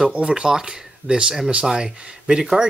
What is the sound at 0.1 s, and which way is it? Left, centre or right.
Speech, right.